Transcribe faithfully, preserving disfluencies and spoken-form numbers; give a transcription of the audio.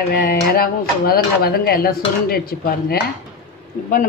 இறாவும் வதங்க வதங்க எல்லாம் சுருண்டிடுச்சு பாருங்கள். இப்போ நம்ம.